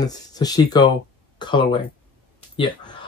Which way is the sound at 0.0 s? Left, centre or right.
Centre.